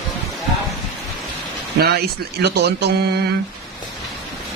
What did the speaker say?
Nga lutuon tong.